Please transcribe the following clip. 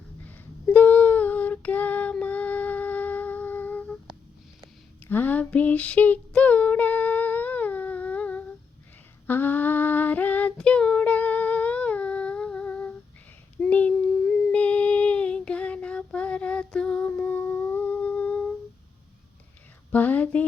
దుర్గమా, అభిషిక్తుడా, ఆరాధ్యుడా, నిన్నే ఘనపరతుము. పది.